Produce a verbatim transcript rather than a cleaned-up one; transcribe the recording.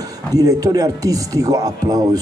Direttore artistico, applauso.